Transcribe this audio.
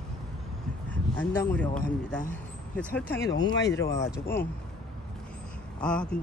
안 담그려고 합니다. 설탕이 너무 많이 들어가가지고. 아, 근데.